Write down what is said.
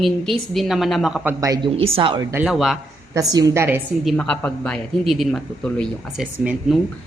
In case din naman na makapagbayad yung isa or dalawa, tas yung the rest hindi makapagbayad, hindi din matutuloy yung assessment nung